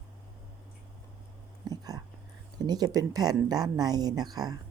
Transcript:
นี่ค่ะ ทีนี้จะเป็นแผ่นด้านในนะคะ